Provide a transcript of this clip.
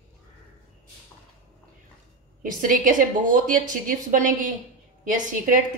इस तरीके से बहुत ही अच्छी चिप्स बनेगी। ये सीक्रेट।